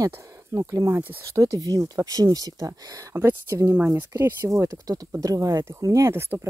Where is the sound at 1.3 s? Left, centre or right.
Right.